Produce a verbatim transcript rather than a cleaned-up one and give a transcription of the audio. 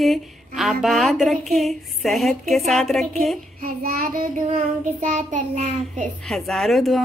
आबाद रखे, सेहत के साथ रखे, हजारों दुआओं के साथ। अल्लाह हाफिज़। हजारों दुआओं।